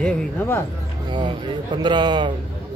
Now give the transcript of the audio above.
ये हुई ना बात। हाँ, ये 15।